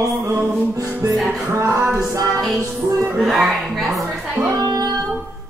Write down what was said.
7, 8. All right, rest for a second.